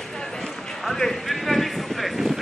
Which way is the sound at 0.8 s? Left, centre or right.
Centre.